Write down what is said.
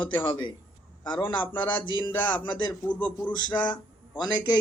হতে হবে। কারণ আপনারা জিনরা, আপনাদের পূর্বপুরুষরা অনেকেই।